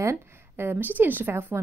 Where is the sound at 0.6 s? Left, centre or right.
Right.